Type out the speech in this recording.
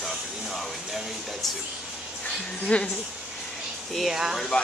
Because you know I would never eat that soup. Yeah.